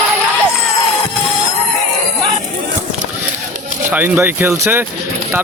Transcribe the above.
শাহিন ভাই খেলছে।